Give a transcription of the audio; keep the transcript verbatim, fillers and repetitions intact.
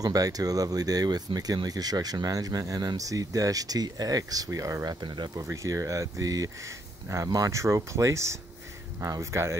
Welcome back to a lovely day with McKinley Construction Management, M M C T X. We are wrapping it up over here at the uh, Montreux Place. Uh, we've got a